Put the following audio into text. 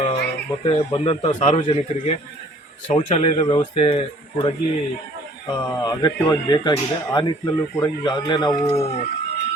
ಮತ್ತು ಬಂದಂಥ ಸಾರ್ವಜನಿಕರಿಗೆ ಶೌಚಾಲಯದ ವ್ಯವಸ್ಥೆ ಕೂಡ ಅಗತ್ಯವಾಗಿ ಬೇಕಾಗಿದೆ. ಆ ನಿಟ್ಟಿನಲ್ಲೂ ಕೂಡ ಈಗಾಗಲೇ ನಾವು.